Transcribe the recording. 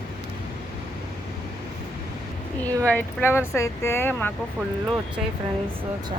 ఈ white flowers అయితే మాకు ఫుల్ వచ్చాయి ఫ్రెండ్స్.